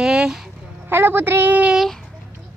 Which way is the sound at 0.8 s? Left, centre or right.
Right.